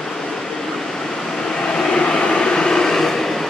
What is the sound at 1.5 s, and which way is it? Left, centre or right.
Vehicle, left.